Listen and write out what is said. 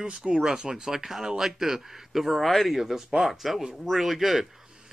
School wrestling. So I kind of like the variety of this box. That was really good.